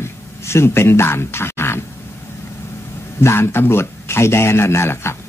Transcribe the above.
ซึ่งเป็นด่านทหาร ด่านตำรวจชายแดนนั่นแหละครับ